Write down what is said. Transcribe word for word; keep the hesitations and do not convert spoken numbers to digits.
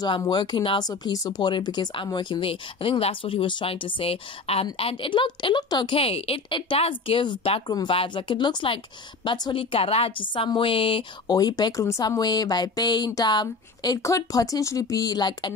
I'm working now, so please support it because I'm working there. I think that's what he was trying to say. Um, and it looked it looked okay. It it does give backroom vibes. Like, it looks like bathole garage somewhere or a backroom somewhere by painter. It could potentially be like an